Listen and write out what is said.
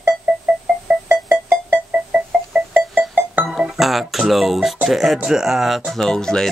Are closed. The edges are closed.